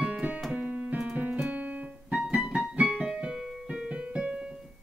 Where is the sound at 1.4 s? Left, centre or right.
Right.